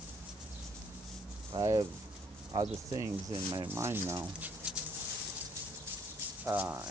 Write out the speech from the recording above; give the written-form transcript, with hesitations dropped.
I have other things in my mind now.